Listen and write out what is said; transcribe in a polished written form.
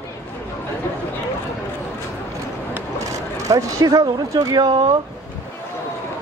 다시 시선 오른쪽이요.